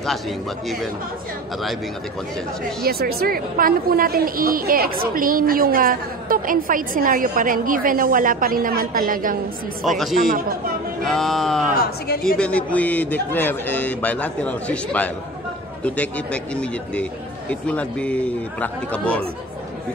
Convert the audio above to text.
Discussing, but even arriving at a consensus. Yes, sir. Sir, paano po natin i-explain yung talk and fight scenario pa rin given na wala pa rin naman talagang ceasefire? Oh, kasi Tama po. Even if we declare a bilateral ceasefire to take effect immediately, it will not be practicable.